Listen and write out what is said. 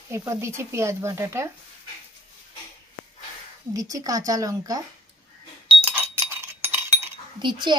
এরপর দিচ্ছি পেঁয়াজ বাটাটা, দিচ্ছি কাঁচা লঙ্কা, দিচ্ছি।